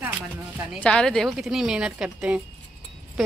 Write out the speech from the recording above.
मन में होता नहीं। चारे देखो कितनी मेहनत करते हैं।